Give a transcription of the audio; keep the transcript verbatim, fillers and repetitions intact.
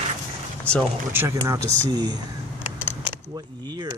So we're checking out to see what year.